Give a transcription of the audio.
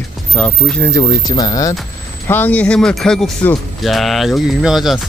자, 보이시는지 모르겠지만 황희 해물 칼국수. 야, 여기 유명하지 않습니까?